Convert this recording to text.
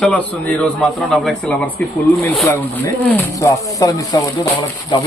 వస్తుంది ఈ రోజు మాత్రం. XXL lovers కి ఫుల్ మీల్స్ లాగా ఉంటుంది. సో అస్సలు మిస్ అవ్వద్దు. డబుల్.